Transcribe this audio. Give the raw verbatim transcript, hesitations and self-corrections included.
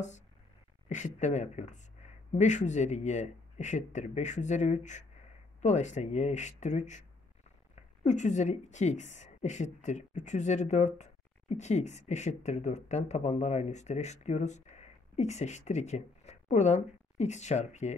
Eşitleme yapıyoruz. beş üzeri y eşittir beş üzeri üç. Dolayısıyla y eşittir üç. üç üzeri iki x eşittir üç üzeri dört. iki x eşittir dörtten tabanlar aynı üstleri eşitliyoruz. X eşittir iki. Buradan x çarpı y.